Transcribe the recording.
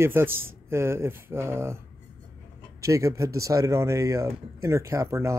If that's if Jacob had decided on a Intercap or not.